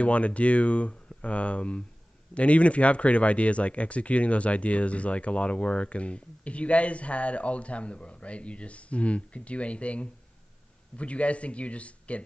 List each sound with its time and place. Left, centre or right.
0.0 s speech: left